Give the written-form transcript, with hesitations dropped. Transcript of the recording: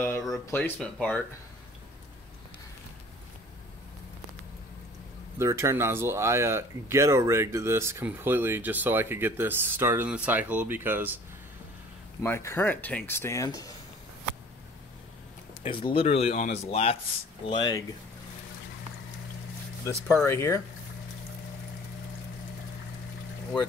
The replacement part, the return nozzle, I ghetto rigged this completely just so I could get this started in the cycle, because my current tank stand is literally on his last leg. This part right here, where